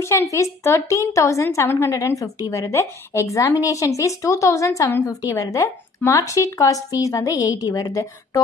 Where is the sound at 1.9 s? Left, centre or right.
Left.